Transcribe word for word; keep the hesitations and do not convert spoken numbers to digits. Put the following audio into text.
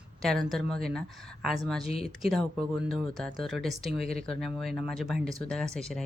त्यानंतर मग आहे ना, आज माझी इतकी धावपळ गोंधळ होता, तर डस्टिंग वगैरे करण्यामुळे ना माझे भांडेसुद्धा घासायचे राहिले.